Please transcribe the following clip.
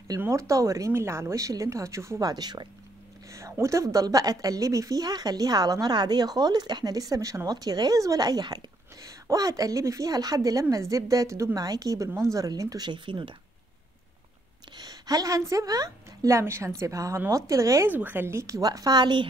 المرطه والريم اللي على الوش اللي انتوا هتشوفوه بعد شوية. وتفضل بقى تقلبي فيها، خليها على نار عادية خالص، إحنا لسه مش هنوطي غاز ولا اي حاجة، وهتقلبي فيها لحد لما الزبدة تدوب معاكي بالمنظر اللي انتوا شايفينه ده. هل هنسيبها؟ لا مش هنسيبها، هنوطي الغاز وخليكي واقفة عليها.